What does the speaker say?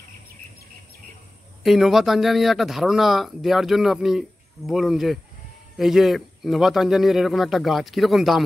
এই Nova Tanzania একটা ধারণা দেওয়ার জন্য আপনি বলুন যে এই যে নোভা তানজানিয়ার এরকম একটা গাছ কীরকম দাম?